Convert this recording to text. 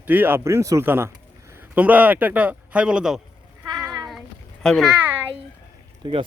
আফরিন সুলতানা। তোমরা একটা একটা হাই বলে দাও। হাই। হাই বলো। হাই। ঠিক আছে।